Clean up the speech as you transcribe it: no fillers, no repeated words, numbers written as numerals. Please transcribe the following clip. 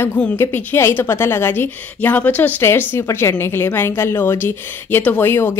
घूम के पीछे आई तो पता लगा जी यहाँ पर तो स्टेयर्स थी ऊपर चढ़ने के लिए। मैंने कहा लो जी ये तो वही हो गया।